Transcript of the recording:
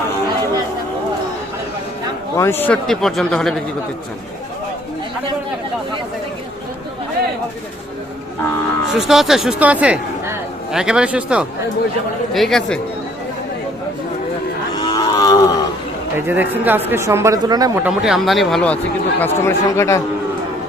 65 পর্যন্ত হলে বিক্রি করতে চান। সুস্থ আছে? সুস্থ আছে, একেবারে সুস্থ। ঠিক আছে। এই যে দেখছেন যে আজকে সোমবারের তুলনায় মোটামুটি আমদানি ভালো আছে, কিন্তু কাস্টমারের সংখ্যাটা।